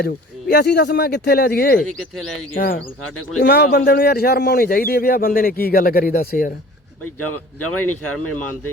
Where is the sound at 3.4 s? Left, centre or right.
Left.